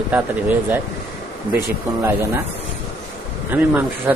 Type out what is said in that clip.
তাড়াতাড়ি হয়ে যায়, বেশিক্ষণ লাগে না। আমি মাংসের সাথে।